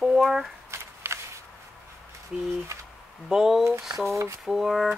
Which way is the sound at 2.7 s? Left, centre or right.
Right.